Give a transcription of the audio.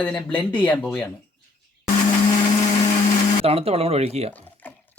ഇതിനെ ബ്ലെൻഡ് ചെയ്യാൻ പോവുകയാണ്. തണുത്ത വെള്ളം കൂടെ ഒഴിക്കുക.